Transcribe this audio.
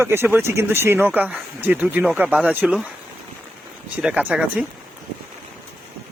এসে পড়েছি কিন্তু সেই নৌকা, যে দুটি নৌকা বাঁধা ছিল সেটা কাছাকাছি।